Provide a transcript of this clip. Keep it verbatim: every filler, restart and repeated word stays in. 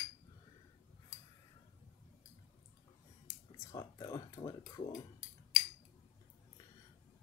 It's hot though, I have to let it cool.